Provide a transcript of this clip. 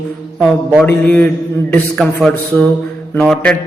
bodily discomforts noted.